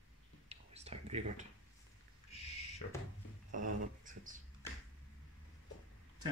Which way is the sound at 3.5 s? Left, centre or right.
Right.